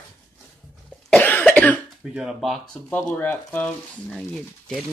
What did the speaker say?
We got a box of bubble wrap, folks. No, you didn't.